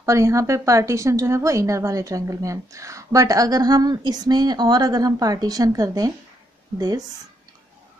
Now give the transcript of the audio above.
और यहाँ पे पार्टीशन जो है वो इनर वाले ट्रायंगल में है। बट अगर हम इसमें और अगर हम पार्टीशन कर दें दिस।